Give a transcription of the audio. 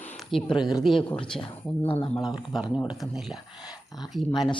ഈ പ്രകൃതിയെക്കുറിച്ച് ഒന്നും നമ്മളവർക്ക് പറഞ്ഞു കൊടുക്കുന്നില്ല. ഈ മനസ്സ്.